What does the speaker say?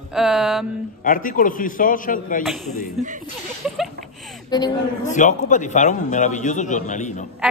Articolo sui social tra gli studenti. Si occupa di fare un meraviglioso giornalino.